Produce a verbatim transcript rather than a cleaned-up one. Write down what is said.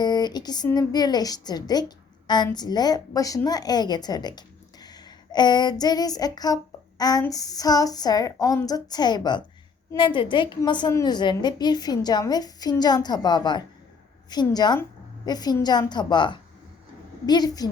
İkisini birleştirdik. And ile başına e getirdik. E, there is a cup and saucer on the table. Ne dedik? Masanın üzerinde bir fincan ve fincan tabağı var. Fincan ve fincan tabağı. Bir fincan.